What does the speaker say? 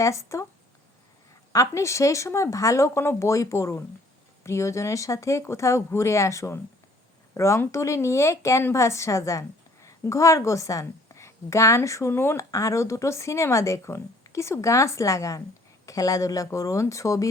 ব্যস্ত। আপনি সেই সময় ভালো কোনো বই পড়ুন, প্রিয়জনের সাথে কোথাও ঘুরে আসুন, রং তুলি নিয়ে ক্যানভাস সাজান, ঘর গোছান, গান শুনুন, আরও দুটো সিনেমা দেখুন, কিছু গাছ লাগান, খেলাধুলা করুন, ছবি।